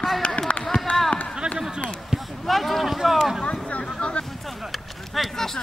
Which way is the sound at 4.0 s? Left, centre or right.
Left.